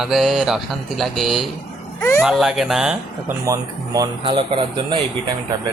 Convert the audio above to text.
আমাদের অশান্তি লাগে, ভাল লাগে না, তখন মন মন ভালো করার জন্য এই ভিটামিন ট্যাবলেট।